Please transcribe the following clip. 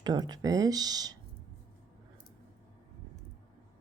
4, 5.